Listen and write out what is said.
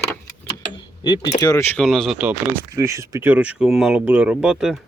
І п'ятерочка у нас готова. В принципі, ще з п'ятерочкою мало буде роботи.